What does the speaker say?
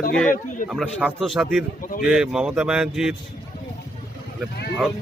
আজকে আমরা স্বাস্থ্যসাথীর যে মমতা ব্যানার্জির মানে ভারত।